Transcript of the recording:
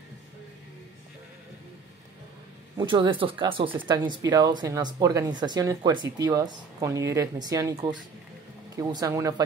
Muchos de estos casos están inspirados en las organizaciones coercitivas con líderes mesiánicos que usan una